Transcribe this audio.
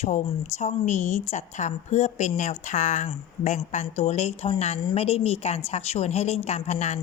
ชม ช่องนี้จัดทำเพื่อเป็นแนวทาง แบ่งปันตัวเลขเท่านั้น ไม่ได้มีการชักชวนให้เล่นการพนัน